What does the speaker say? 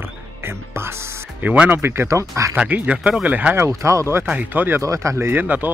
En paz. Y bueno, Piquetón, hasta aquí. Yo espero que les haya gustado todas estas historias, todas estas leyendas, todo.